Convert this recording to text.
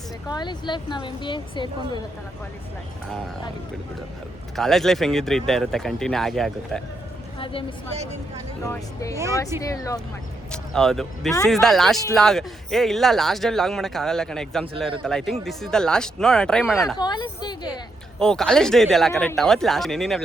College life ನಾವು MBA ಸೇರ್ಕೊಂಡು ಇರುತ್ತಲ್ಲ ಕಾಲೇಜ್ ಲೈಫ್. ಹಾಂ, ಬಿಡು ಬಿಡು. ಕಾಲೇಜ್ ಲೈಫ್ ಹೆಂಗಿದ್ರು ಇದ್ದೇ ಇರುತ್ತೆ, ಕಂಟಿನ್ಯೂ ಆಗೇ ಆಗುತ್ತೆ. ಅದೇ ಮಿಸ್ ಮಾಡ್ತೀನಿ. Last day vlog ಮಾಡ್ತೀನಿ. ಹೌದು, this is the last vlog. ಏ ಇಲ್ಲ, last day vlog ಮಾಡೋಕ್ಕಾಗಲ್ಲ ಕಣೆ, ಎಕ್ಸಾಮ್ಸ್ ಎಲ್ಲ ಇರುತ್ತಲ್ಲ. I think this is the last. ನೋಡೋಣ, ಟ್ರೈ ಮಾಡೋಣ. ಕಾಲೇಜ್ ಡೇಗೆ. ಓ, ಕಾಲೇಜ್ ಡೇ ಇದೆಯಲ್ಲ, ಕರೆಕ್ಟ್. ಅವತ್ತು ಲಾಸ್ಟ್ ನೀನೇ.